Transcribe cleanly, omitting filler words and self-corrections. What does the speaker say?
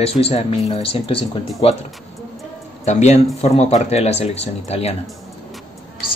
De Suiza de 1954. También formó parte de la selección italiana.